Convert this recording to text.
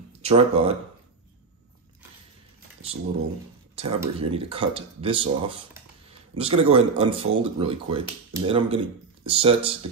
Tripod. There's a little tab right here. I need to cut this off. I'm just gonna go ahead and unfold it really quick, and then I'm gonna set the